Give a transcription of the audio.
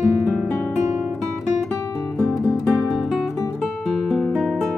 (no speech)